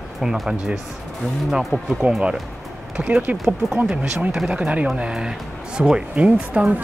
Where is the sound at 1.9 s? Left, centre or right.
Centre.